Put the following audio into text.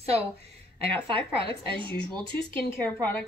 So I got 5 products as usual, 2 skincare products.